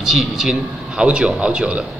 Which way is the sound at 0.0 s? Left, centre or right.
Centre.